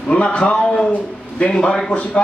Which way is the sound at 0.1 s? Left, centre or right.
Left.